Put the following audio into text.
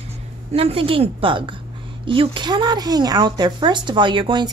And I'm thinking, bug, you cannot hang out there. First of all, you're going to